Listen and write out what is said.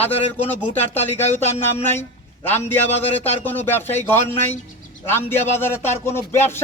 বাজারের কোনো ভোটার তালিকায়ও তার নাম নাই, রামদিয়া বাজারে তার কোনো ব্যবসায়ী ঘর নাই, রামদিয়া বাজারে তার কোনো ব্যবসা।